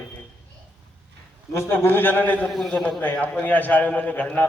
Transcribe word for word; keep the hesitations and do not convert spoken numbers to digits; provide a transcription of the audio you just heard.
नुसतं गुरुजनाने जपून जमत नाही. आपण या शाळेमध्ये घडणार.